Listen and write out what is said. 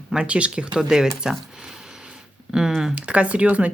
Мальчишки, хто дивиться. Така серйозна.